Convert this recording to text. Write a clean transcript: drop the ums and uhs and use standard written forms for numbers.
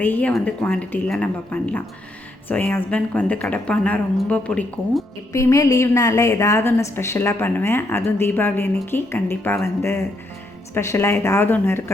நிறைய வந்து குவான்டிட்டியில் நம்ம பண்ணலாம். ஸோ என் ஹஸ்பண்ட்க்கு வந்து கடப்பானா ரொம்ப பிடிக்கும். எப்பயுமே லீவ்னால ஏதாவது ஒன்று ஸ்பெஷலாக பண்ணுவேன். அதுவும் தீபாவளி அன்னைக்கு கண்டிப்பாக வந்து ஸ்பெஷலாக ஏதாவது ஒன்று இருக்க.